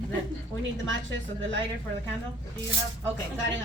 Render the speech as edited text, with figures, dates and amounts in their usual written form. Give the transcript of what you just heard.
We need the matches or the lighter for the candle. Do you have? Okay, got it.